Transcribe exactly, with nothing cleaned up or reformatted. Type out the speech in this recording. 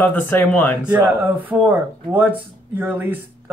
Have the same one. So. Yeah, uh, four. What's your least